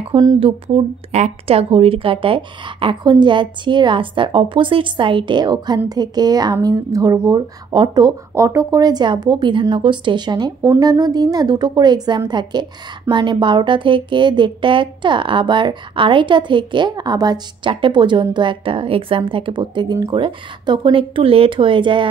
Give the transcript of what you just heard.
এখন দুপুর 1টা ঘড়ির কাঁটায়। এখন যাচ্ছি রাস্তার অপোজিট সাইডে, ওখান থেকে আমি ধরবো অটো করে যাব বিধাননগর স্টেশনে। অন্যান্য দিন না দুটো করে এক্সাম থাকে, মানে 12টা থেকে 1:30 একটা, আবার 2:30 থেকে আবার 4টে পর্যন্ত একটা এক্সাম থাকে প্রত্যেক দিন করে। তখন একটু লেট হয়ে যায়।